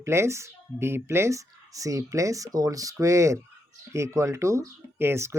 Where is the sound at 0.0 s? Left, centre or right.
Right.